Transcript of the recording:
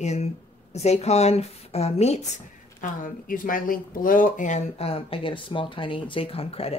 In Zaycon meats, use my link below and I get a small tiny Zaycon credit.